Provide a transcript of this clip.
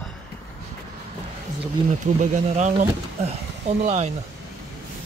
Zrobimy próbę generalną online.